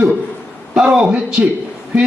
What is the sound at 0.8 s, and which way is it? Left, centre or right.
Speech, centre.